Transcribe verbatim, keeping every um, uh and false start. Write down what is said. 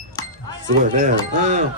すごいね。うん。